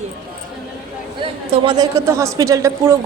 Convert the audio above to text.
তোমাদেরকে তো হসপিটালটা পুরো।